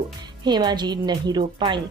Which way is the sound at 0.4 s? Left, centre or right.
Centre.